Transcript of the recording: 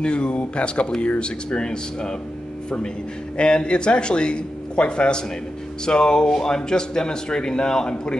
New past couple of years experience for me, and it's actually quite fascinating. So I'm just demonstrating now. I'm putting